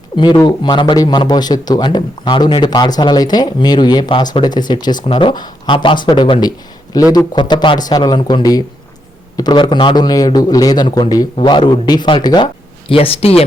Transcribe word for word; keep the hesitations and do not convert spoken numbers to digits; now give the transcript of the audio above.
మీరు మనబడి మన భవిష్యత్తు అంటే నాడు నేడు పాఠశాలలు అయితే మీరు ఏ పాస్వర్డ్ అయితే సెట్ చేసుకున్నారో ఆ పాస్వర్డ్ ఇవ్వండి. లేదు కొత్త పాఠశాలలు అనుకోండి, ఇప్పటి వరకు నాడు నేడు లేదనుకోండి, వారు డిఫాల్ట్గా ఎస్టీఎం.